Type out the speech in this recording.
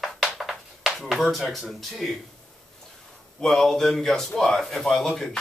to a vertex in T, well, then guess what? If I look at